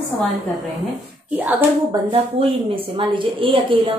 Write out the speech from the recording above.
सवाल कर रहे हैं कि अगर वो बंदा कोई इनमें से, मान लीजिए ए अकेला।